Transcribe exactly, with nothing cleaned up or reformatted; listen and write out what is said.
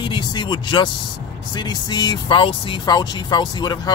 C D C would just, C D C, Fauci, Fauci, Fauci, whatever,